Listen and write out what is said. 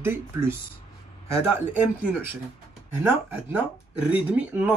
D Plus، هذا ال M 22. هنا عندنا ال Redmi Note.